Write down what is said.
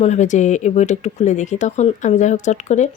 মনে হবে যে এই বইটা একটু খুলে দেখি। তখন আমি যাই হোক চট করে।